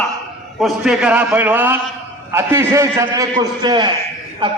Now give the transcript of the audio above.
कुस्ती करा पैलवान, अतिशय चांगली कुस्ती आहे.